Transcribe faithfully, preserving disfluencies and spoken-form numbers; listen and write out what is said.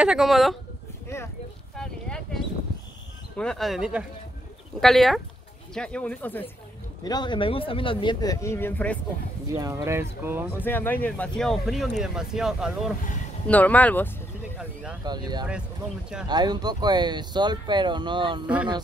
Se acomodó? Una arenita. ¿Calidad? Ya, qué bonito se. Mira, me gusta a mí el ambiente de aquí, bien fresco. Bien fresco. O sea, no hay ni demasiado frío ni demasiado calor. Normal, vos. Sí, de calidad. Calidad. Bien fresco, no mucha. Hay un poco de sol, pero no, no nos.